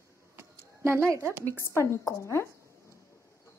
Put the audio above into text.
நல்லா இதை மிக்ஸ் பண்ணிக்கோங்க.